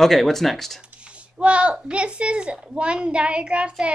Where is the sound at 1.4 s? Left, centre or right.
Right.